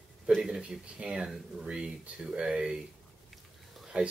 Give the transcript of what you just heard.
But even if you can read to a high